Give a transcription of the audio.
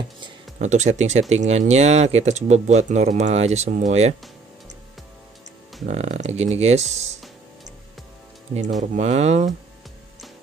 Untuk setting-settingannya kita coba buat normal aja semua ya. Nah, gini guys. Ini normal.